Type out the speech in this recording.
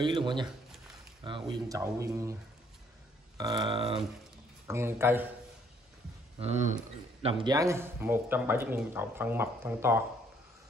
Luôn đó nha. Nguyên chậu nguyên cây. Đồng giá nha, 170.000 chậu, thân mập thân to.